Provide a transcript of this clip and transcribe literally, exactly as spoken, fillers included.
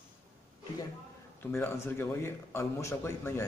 ठीक है। तो मेरा आंसर क्या हुआ, ये ऑलमोस्ट आपका इतना ही आया।